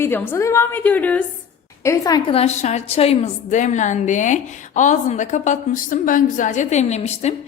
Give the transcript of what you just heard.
Videomuza devam ediyoruz. Evet arkadaşlar, çayımız demlendi. Ağzını da kapatmıştım. Ben güzelce demlemiştim.